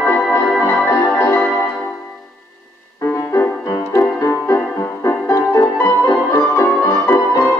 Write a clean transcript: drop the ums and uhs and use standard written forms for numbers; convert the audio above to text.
(no speech)